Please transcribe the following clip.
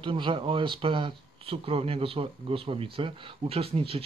Tym, że OSP Cukrownia Gosławice uczestniczyć.